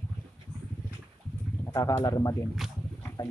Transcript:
Nakakaalarma din ang